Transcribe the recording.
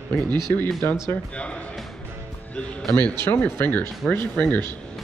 Look, do you see what you've done, sir? I mean, show them your fingers. Where's your fingers?